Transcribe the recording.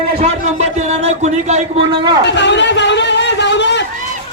Number देणार नाही, कुणी काही बोलू नका. जाऊ दे, जाऊ दे, जाऊ दे.